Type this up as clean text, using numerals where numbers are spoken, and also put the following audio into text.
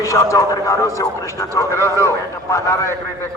చౌదరి గారు, శివకృష్ణ చౌదరి గారు, వేటపాలెం.